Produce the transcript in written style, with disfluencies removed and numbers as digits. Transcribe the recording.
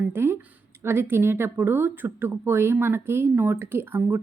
అంటే అది తినేటప్పుడు చుట్టుకుపోయి మనకి నోటికి.